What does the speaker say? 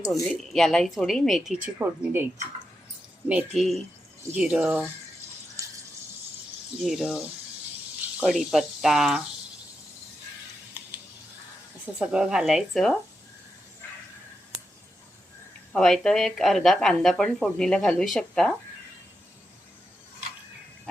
फोडणी, यालाही थोडी मेथीची फोडणी द्यायची. मेथी, जिरं, कढीपत्ता असं सगळं घालायचं. हवाय तर एक अर्धा कांदा पण फोडणीला घालू शकता.